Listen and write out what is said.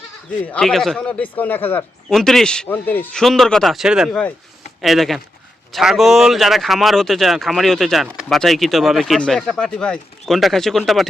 জি। ঠিক আছে। ডিসকাউন্ট 1000। 29। 29। সুন্দর কথা, ছেড়ে দেন। জি ভাই। এই দেখেন ছাগল, যারা খামার হতে চান, খামারি হতে চান, বাছাইকৃতভাবে কিনবেন। একটা পাটি ভাই। কোনটা খাসি কোনটা পাঠি?